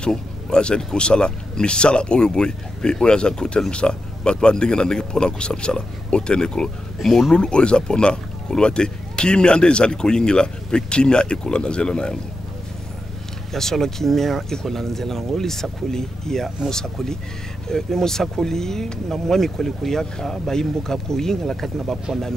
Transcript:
Oyo azali kosala misala oyo boye mpe oyo azali kotelemisa bato ya ndenge na ndenge mpona kosala misala otene ekolo. Molulu oyo eza mpona koloba te kimia nde ezali koyingela mpe kimia ekolanda nzela na yango. Ya solo, kimia ekolanda nzela yango. Lisakoli ya mosakoli. Mosakoli, na mwa mikolo ekoyaka, bayimboka koyingela kati na baponami.